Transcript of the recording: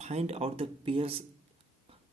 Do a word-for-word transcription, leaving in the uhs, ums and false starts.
Find out the pairs.